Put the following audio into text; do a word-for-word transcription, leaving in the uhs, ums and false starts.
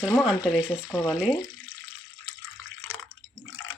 అంత వేసేసుకోవాలి.